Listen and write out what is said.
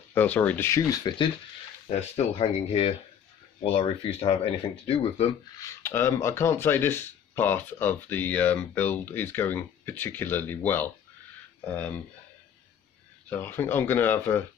Oh, sorry, the shoes fitted. They're still hanging here while I refuse to have anything to do with them. I can't say this part of the build is going particularly well. So I think I'm going to have a